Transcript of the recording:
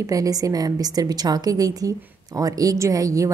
पहले से मैं बिस्तर बिछा के गई थी और एक जो है ये।